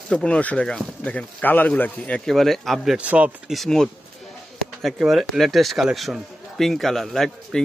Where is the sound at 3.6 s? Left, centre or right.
Centre.